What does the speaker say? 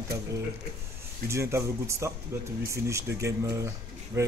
We didn't have a good start, but we finished the game very.